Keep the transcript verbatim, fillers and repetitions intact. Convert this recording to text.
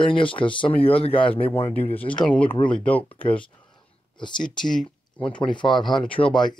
Sharing this because some of you other guys may want to do this. It's going to look really dope because the C T one twenty-five Honda Trail Bike.